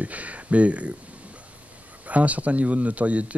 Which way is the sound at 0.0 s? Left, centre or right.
Right.